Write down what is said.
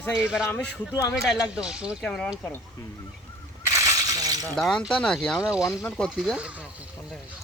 আচ্ছা, এইবার আমি শুধু আমি ডায়লগ দেবো, তুমি ক্যামেরা অন করো। দাঁড়ান তা নাকি আমরা ওয়ান not করছি যে।